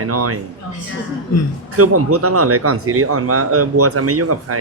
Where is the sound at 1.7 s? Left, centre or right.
Right.